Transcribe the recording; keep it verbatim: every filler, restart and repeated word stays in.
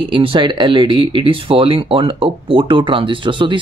Inside L E D, it is falling on a phototransistor. So this